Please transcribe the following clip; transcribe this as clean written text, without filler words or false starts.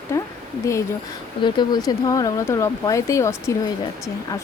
দিয়ে এই যে ওদেরকে বলছে ধর, ওরা তো ভয়েতেই অস্থির হয়ে যাচ্ছে। আর।